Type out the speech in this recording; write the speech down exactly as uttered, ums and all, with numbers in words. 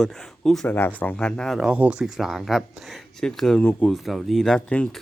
นพุทธศักราชสองพันห้าร้อยหกสิบสาม ครับเช่นเคยนุกุลสวัสดีและเช่น